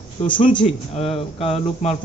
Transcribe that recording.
তো শুনছি লোক মারফত।